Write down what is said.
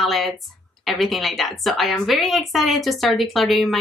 Palettes, everything like that. So I am very excited to start decluttering my